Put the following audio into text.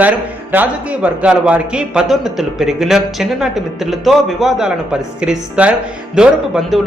రాజకీయ వర్గాల వారికి పదోన్నతులు పెరిగిన చిన్ననాటి మిత్రులతో వివాదాలను పరిష్కరిస్తారు. దూరపు బంధువుల.